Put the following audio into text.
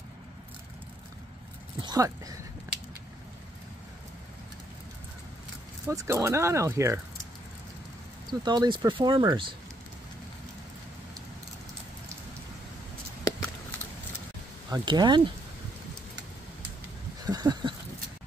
What? What's going on out here? What's with all these performers? Again?